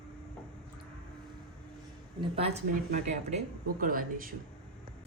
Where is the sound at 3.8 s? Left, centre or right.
Right.